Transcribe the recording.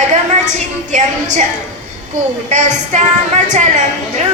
అగమచింత్యం చ కూటస్థమచలం.